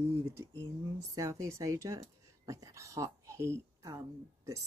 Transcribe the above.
Lived in Southeast Asia, like that hot heat, the